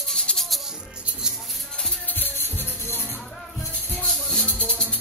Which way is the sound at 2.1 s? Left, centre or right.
Left.